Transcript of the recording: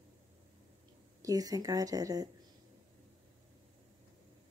You think I did it.